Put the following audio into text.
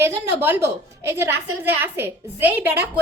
এজন্য বলবো, এই যে রাসেল যে আছে, যেই বেড়া।